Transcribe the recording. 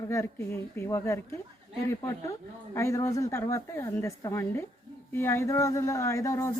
గారికి, పిఓ గారికి ఈ రిపోర్టు 5 రోజుల తర్వాత అందిస్తామండి. ఈ 5 రోజులు ఐదో రోజు.